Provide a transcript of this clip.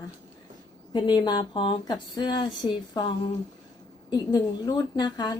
เพนนีมาพร้อมกับเสื้อชีฟอง อีกหนึ่งรุ่นนะคะ